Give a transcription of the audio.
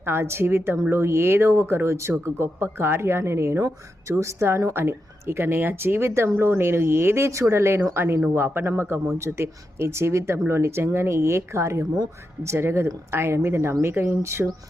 నా జీవితంలో ఏదో ఒక రోజు ఒక గొప్ప కార్యాన్ని నేను చూస్తాను అని. ఇక నా జీవితంలో నేను ఏదీ చూడలేను అని నువ్వు అపనమ్మకం ఉంచితే నీ జీవితంలో నిజంగానే ఏ కార్యము జరగదు. ఆయన మీద నమ్మిక ఉంచు.